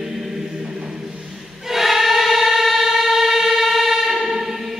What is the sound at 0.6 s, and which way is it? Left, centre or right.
Music, right.